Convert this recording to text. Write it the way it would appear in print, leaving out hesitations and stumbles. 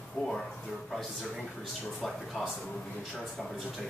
Or their prices are increased to reflect the cost that the insurance companies are taking.